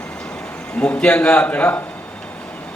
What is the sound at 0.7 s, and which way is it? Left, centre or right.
A man's voice, left.